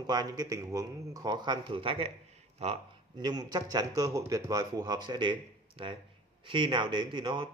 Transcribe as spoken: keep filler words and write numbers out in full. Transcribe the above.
Qua những cái tình huống khó khăn thử thách ấy. Đó, nhưng chắc chắn cơ hội tuyệt vời phù hợp sẽ đến. Đấy, khi nào đến thì nó.